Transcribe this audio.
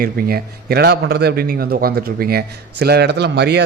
இருப்பீங்க. என்னடா பண்ணுறது அப்படின்னு நீங்கள் வந்து உட்காந்துட்டு இருப்பீங்க. சில இடத்துல மரியாதை.